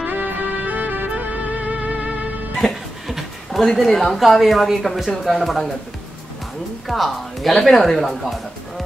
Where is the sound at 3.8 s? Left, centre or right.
Centre.